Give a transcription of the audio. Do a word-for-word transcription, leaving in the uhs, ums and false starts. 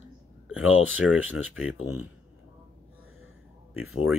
In all seriousness, people, before